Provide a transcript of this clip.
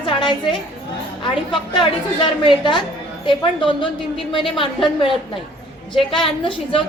आणायचे आणि फक्त 2500 मिळतात, ते पण 2-2, 3-3 महिने मानधन मिळत नाही. जे काय अन्न शिजवतात.